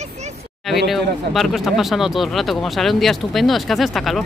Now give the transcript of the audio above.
Ya viene un barco, están pasando todo el rato. Como sale un día estupendo, es que hace hasta calor.